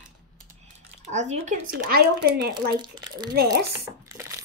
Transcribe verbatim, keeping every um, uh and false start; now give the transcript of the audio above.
As you can see, I open it like this.